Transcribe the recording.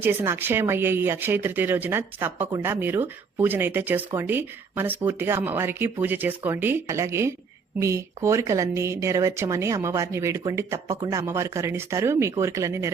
చేసిన అక్షయమయ్యే ఈ అక్షయ తృతీయ రోజున తప్పకుండా మీరు పూజనైతే చేసుకోండి. మనస్ఫూర్తిగా అమ్మవారికి పూజ చేసుకోండి. అలాగే మీ కోరికలన్నీ నెరవేర్చమని అమ్మవారిని వేడుకోండి. తప్పకుండా అమ్మవారు కరుణిస్తారు. మీ కోరికలన్నీ.